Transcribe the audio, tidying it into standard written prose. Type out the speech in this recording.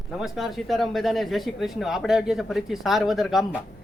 નમસ્કાર સીતારામ બધાને, જય શ્રી કૃષ્ણ. આપણે આવી ગયા છે ફરીથી સારવદર ગામમાં.